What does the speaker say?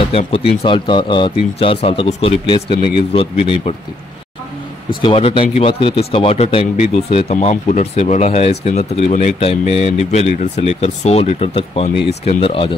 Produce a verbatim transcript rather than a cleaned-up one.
जाते हैं, आपको तीन साल तीन चार साल तक उसको रिप्लेस करने की ज़रूरत भी नहीं पड़ती। इसके वाटर टैंक की बात करें तो इसका वाटर टैंक भी दूसरे तमाम कूलर से बड़ा है। इसके अंदर तकरीबन एक टाइम में नब्बे लीटर से लेकर सौ लीटर तक पानी इसके अंदर आ जाता है।